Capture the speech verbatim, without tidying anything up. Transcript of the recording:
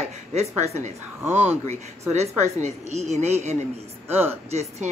This person is hungry. So this person is eating their enemies up, just tearing.